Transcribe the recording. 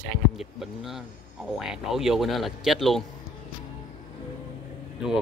Sang năm dịch bệnh nó ồ ạt đổ vô nữa là chết luôn. Nuôi.